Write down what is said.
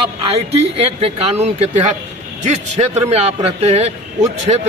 आप IT act कानून के तहत जिस क्षेत्र में आप रहते हैं उस क्षेत्र।